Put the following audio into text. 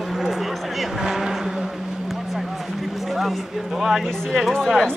Два, не сели, Сань.